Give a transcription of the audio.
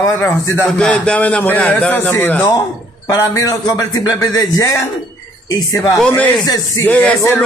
Otra cosita más. Usted estaba enamorada, estaba Pero eso sí, enamorada. no. Para mí los hombres simplemente llegan y se van. Come, Ese sí, ese llega, come.